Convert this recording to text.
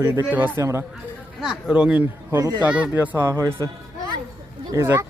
দেখতে পাচ্ছি আমরা রঙিন হলুদ কাগজ দিয়ে ছাওয়া হয়েছে। এই যে।